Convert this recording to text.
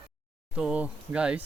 তো গাইস।